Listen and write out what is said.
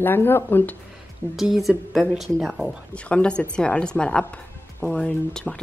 Lange und diese Böbbelchen da auch. Ich räume das jetzt hier alles mal ab und mache